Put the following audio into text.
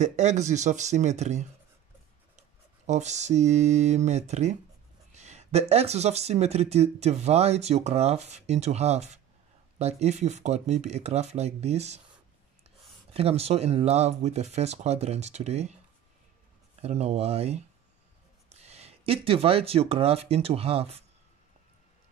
The axis of symmetry. The axis of symmetry divides your graph into half. Like if you've got maybe a graph like this. I think I'm so in love with the first quadrant today. I don't know why. It divides your graph into half.